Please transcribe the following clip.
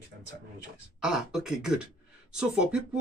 Them technologies? Ah, okay, good. So for people